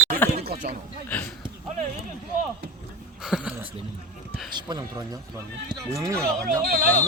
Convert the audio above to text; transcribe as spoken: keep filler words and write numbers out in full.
것 같지 않아? 십 번 형 들어왔냐? 들어왔냐? 모영민이 형 나갔냐? 들어왔냐?